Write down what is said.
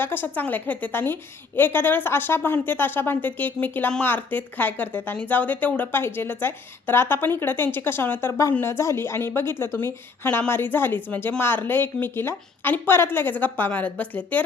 कशा चांगल्या खेळतात आणि एखाद्या वेळेस अशा भांडतात, अशा भांडतात की एकमेकीला मारतेत, काय करतात आणि जाऊ दे, तेवढं पाहिजेलच आहे. तर आता पण इकडं त्यांची कशानं तर भांडणं झाली आणि बघितलं तुम्ही, हाणामारी झालीच, म्हणजे मारलं एकमेकीला आणि परत लगेच गप्पा मारत बसले ते.